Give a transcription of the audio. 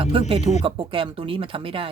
เครื่อง Play 2กับโปรแกรมตัวนี้มันทำไม่ได้